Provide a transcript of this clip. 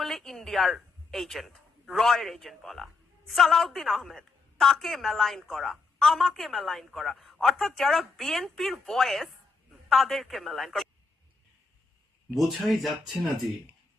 বলে ইন্ডিয়ার এজেন্ট, রয়ের এজেন্ট বলা, সালাউদ্দিন আহমেদ তাকে মেলাইন করা, আমাকে মেলাইন করা, অর্থাৎ যারা বিএনপির ভয়েস তাদেরকে মেলাইন করা। বোঝাই যাচ্ছে না যে।